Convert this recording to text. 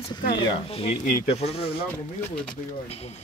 Y ya. Y te fue revelado conmigo porque tú te ibas a venir conmigo.